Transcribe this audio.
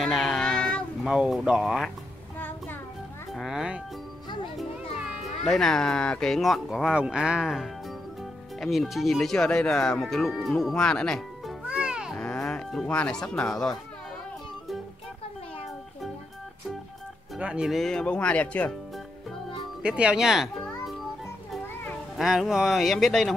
Này là màu đỏ. Đấy. Đây là cái ngọn của hoa hồng. À, em nhìn, chị nhìn thấy chưa? Đây là một cái nụ hoa nữa này. Đấy, nụ hoa này sắp nở rồi. Các bạn nhìn thấy bông hoa đẹp chưa? Tiếp theo nha. À đúng rồi, em biết đây là.